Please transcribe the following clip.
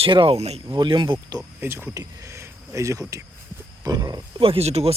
ছেঁড়াও নাই, ভলিউম ভুক্ত। এই যে খুঁটি, এই যে খুঁটি, বাকি যেটুকু।